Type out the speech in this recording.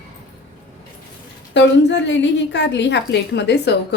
तळून झालेली ही कारली ह्या प्लेटमध्ये सर्व.